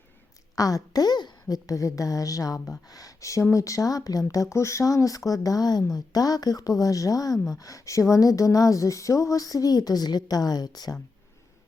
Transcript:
А те, відповідає жаба, що ми чаплям таку шану складаємо й так їх поважаємо, що вони до нас з усього світу злітаються.